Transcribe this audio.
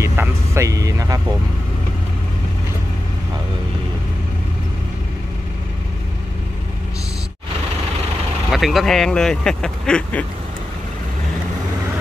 ตัน 4นะครับผม มาถึงก็แทงเลย